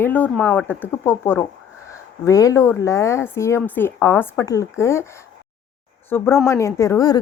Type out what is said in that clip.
வேலூர் மாவட்டத்துக்கு போக போகிறோம். வேலூரில் சிஎம்சி ஹாஸ்பிட்டலுக்கு சுப்பிரமணியன் தெரு.